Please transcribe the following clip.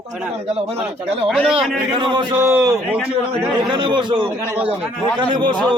গেলে হবে না, গেলে হবে না। এখানে বসো, এখানে বসো, এখানে বসো।